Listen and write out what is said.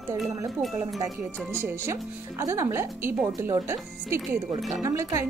മെത്തേഡിൽ നമ്മൾ പൂക്കളം ഉണ്ടാക്കി വെച്ചതിന് ശേഷം അത് നമ്മൾ ഈ ബോട്ടിലോട്ട് സ്റ്റിക്ക് ചെയ്ത് കൊടുക്കുക. നമ്മൾ കഴിഞ്ഞ